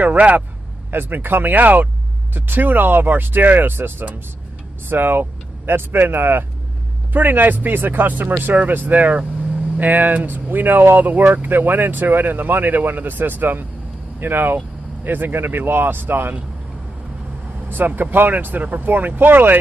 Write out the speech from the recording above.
Rep has been coming out to tune all of our stereo systems. So that's been a pretty nice piece of customer service there. And we know all the work that went into it and the money that went into the system, you know, isn't going to be lost on some components that are performing poorly.